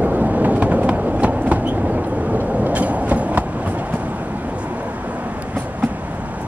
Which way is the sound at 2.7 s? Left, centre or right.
Right.